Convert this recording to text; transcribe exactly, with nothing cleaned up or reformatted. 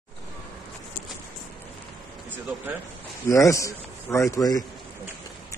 Is it okay? Yes, right way.